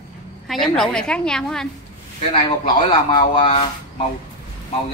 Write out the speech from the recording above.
Hai giống lựu này khác nhau hả anh? Cây này một loại là màu.